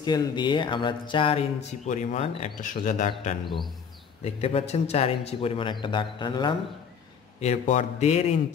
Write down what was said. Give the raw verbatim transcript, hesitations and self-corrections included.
Scale দিয়ে আমরা চার ইঞ্চি পরিমাণ একটা সোজা দাগ টানবো। দেখতে পাচ্ছেন চার ইঞ্চি পরিমাণ একটা দাগ টানলাম। এরপর দেড় ইঞ্চি।